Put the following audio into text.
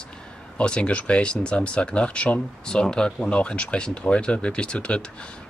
Aus den Gesprächen Samstagnacht schon, Sonntag und auch entsprechend heute wirklich zu dritt.